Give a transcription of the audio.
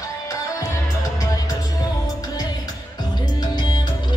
I don't want nobody but you on replay. Caught in the middle.